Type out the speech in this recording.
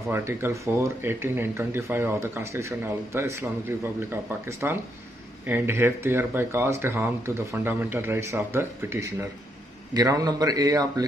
Article 4, 18 and 25 of the Constitution of the Islamic Republic of Pakistan and have thereby caused harm to the fundamental rights of the petitioner. Ground number A आप।